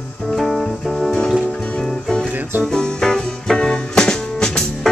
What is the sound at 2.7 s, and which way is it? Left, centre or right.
Music, centre.